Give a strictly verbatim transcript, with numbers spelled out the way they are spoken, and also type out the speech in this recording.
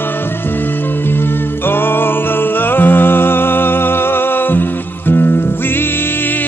All the love we.